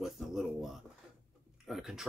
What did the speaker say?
With a little contraption.